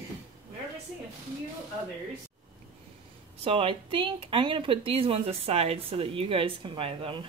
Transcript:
We are missing a few others. So I think I'm going to put these ones aside so that you guys can buy them.